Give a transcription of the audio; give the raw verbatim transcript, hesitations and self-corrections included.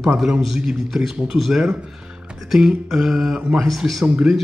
Padrão Zigbee três ponto zero tem uh, uma restrição grande.